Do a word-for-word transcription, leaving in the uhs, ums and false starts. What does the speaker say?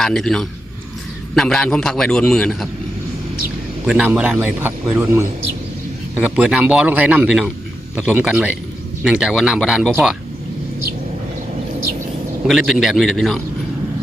าลเลยพี่น้อง น้ำบาดาลผมพักไว้โดนมือนะครับ เปิดน้ำบาดาลไว้พักไว้โดนมือ แล้วก็เปิดน้ำบ่อลงใส่น้ำพี่น้องผสมกันไว้เนื่องจากว่าน้ำบาดาลบ่พอ มันก็เลยเป็นแบบนี้แหละพี่น้อง